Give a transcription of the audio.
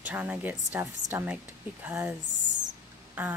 Trying to get stuff stomached because